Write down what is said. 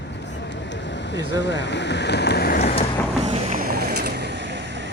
І зелена.